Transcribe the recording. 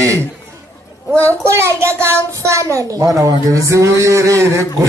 Wenkula njagala nkufaanane. Mwana wange bizibu byereere ggwe.